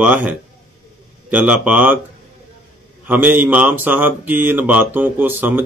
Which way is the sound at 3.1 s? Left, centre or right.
Centre.